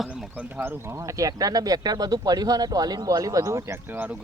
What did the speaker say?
મકાન તો સારું હો. આ ટ્રેક્ટર ને બેક્ટર બધું પડ્યું હોય ને, ટોલી ને બોલી બધું. ટ્રેક્ટર વાળું.